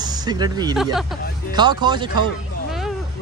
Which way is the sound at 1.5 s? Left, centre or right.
Centre.